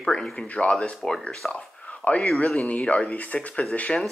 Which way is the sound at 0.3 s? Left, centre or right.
Left.